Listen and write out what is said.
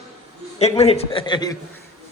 એક મિનિટ.